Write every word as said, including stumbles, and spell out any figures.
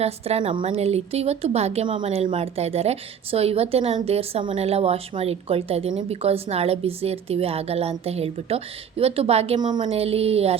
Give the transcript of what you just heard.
ಶಾಸ್ತ್ರ ನಮ್ಮ ಮನೇಲಿತ್ತು, ಇವತ್ತು ಭಾಗ್ಯಮ್ಮ ಮನೇಲಿ ಮಾಡ್ತಾ ಇದ್ದಾರೆ. ಸೊ ಇವತ್ತೇ ನಾನು ದೇವ್ರ ಸಾಮಾನೆಲ್ಲ ವಾಶ್ ಮಾಡಿ ಇಟ್ಕೊಳ್ತಾ ಇದ್ದೀನಿ, because ನಾಳೆ ಬ್ಯುಸಿ ಇರ್ತೀವಿ, ಆಗಲ್ಲ ಅಂತ ಹೇಳಿಬಿಟ್ಟು. ಇವತ್ತು ಭಾಗ್ಯಮ್ಮ ಮನೆಯಲ್ಲಿ.